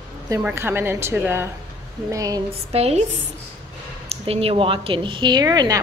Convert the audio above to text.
Then we're coming into the main space. Then you walk in here, and that